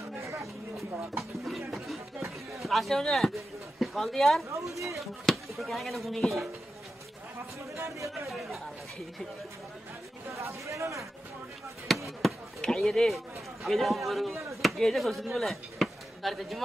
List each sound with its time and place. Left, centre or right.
0.2 s a sound: right
1.7 s music: centre
2.6 s a man's voice: centre
4.5 s speech: right
4.9 s speech: centre
7.7 s speech: right
8.3 s speech: centre
10.3 s speech: right
11.9 s speech: centre